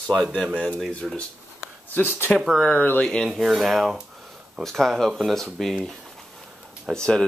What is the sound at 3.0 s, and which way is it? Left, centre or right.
Speech, centre.